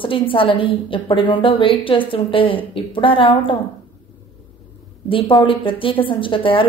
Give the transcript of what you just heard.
ప్రచురించాలని ఎప్పటి నుండో వెయిట్ చేస్తుంటే ఇప్పుడా రావటం. దీపావళి ప్రత్యేక సంచిక తయారు.